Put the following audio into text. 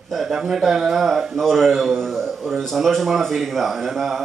டெஃபினட்டாக என்னென்னா இன்னும் ஒரு சந்தோஷமான ஃபீலிங் தான். என்னென்னா